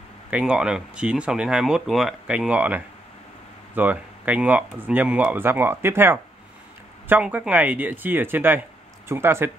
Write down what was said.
Canh Ngọ này, 9 xong đến 21 đúng không ạ? Canh Ngọ này. Rồi, Canh Ngọ, Nhâm Ngọ và Giáp Ngọ. Tiếp theo, trong các ngày địa chi ở trên đây, chúng ta sẽ